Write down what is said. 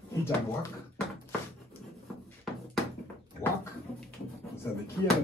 Heat and work. Work. So the key.